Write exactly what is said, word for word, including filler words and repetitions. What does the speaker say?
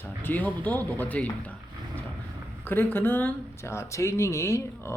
자, 뒤 허브도 노바텍입니다. 자, 크랭크는 자, chainring이 어,